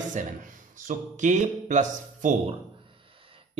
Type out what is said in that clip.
7. So k plus 4.